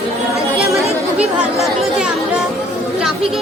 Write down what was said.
আজকে আমাদের খুবই ভালো লাগলো যে আমরা ট্রাফিকের।